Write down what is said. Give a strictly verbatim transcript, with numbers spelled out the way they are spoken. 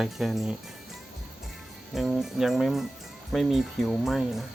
แค่นี้ ยังยังไม่ไม่มีผิวไหม้นะ